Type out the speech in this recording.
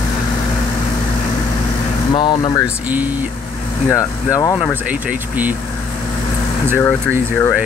Model number is the model number is HHP 0308.